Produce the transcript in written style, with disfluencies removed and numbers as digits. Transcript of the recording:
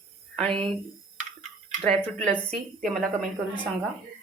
आणि ड्रायफ्रूट लस्सी, ते मला कमेंट करून सांगा.